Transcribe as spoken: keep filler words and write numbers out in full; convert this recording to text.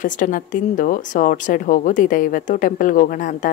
ಬ್ರೇಕ್ಫಾಸ್ಟನ್ನು ತಿಂದು so outside ಹೋಗೋದಿದೆ ಇವತ್ತು, ಟೆಂಪಲ್ಗೆ ಹೋಗೋಣ ಅಂತ.